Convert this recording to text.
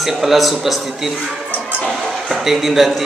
से प्लस उपस्थिति प्रत्येक दिन रहती।